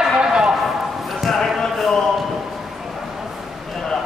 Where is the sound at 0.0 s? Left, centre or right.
Centre.